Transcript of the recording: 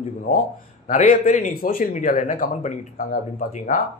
புரிஞ்சுக்கணும். நிறைய பேர் இன்னைக்கு சோஷியல் மீடியாவில் என்ன கமெண்ட் பண்ணிட்டு இருக்காங்க அப்படின்னு பார்த்தீங்கன்னா,